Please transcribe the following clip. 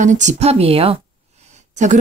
집합이에요. 자,